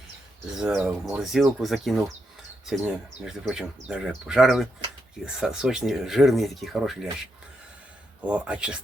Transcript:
В морозилку закинув. Сьогодні, між прочим, даже пожарили. Такий сочний, жирний, такий хороший лящ. О, а.